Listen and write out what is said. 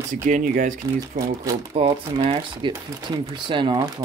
Once again, you guys can use promo code Baltimax to get 15% off